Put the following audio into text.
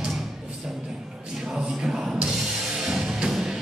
Povstaňte, přichází král.